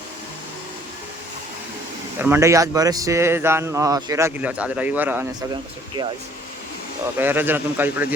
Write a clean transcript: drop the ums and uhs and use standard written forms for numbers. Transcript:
तर मंडळी, आज बरेचसे जण फिरायला गेले. आज रविवार आणि सगळ्यांना सुट्टी आज. बरेच जण तुमका इकडे.